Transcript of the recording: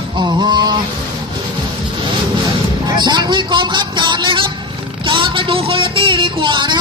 โอ้โห ช่างวิกรมครับจอดเลยครับจอดไปดูโคโยตี้ดีกว่านะ